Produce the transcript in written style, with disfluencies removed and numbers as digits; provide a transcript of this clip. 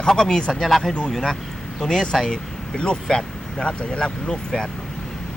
เขาก็มีสัญลักษณ์ให้ดูอยู่นะ ตรงนี้ใส่เป็นรูปแฟลชนะครับ สัญลักษณ์เป็นรูปแฟลช